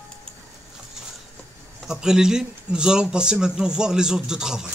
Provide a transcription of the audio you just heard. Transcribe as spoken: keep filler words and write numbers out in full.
Après les lignes, nous allons passer maintenant voir les ordres de travail.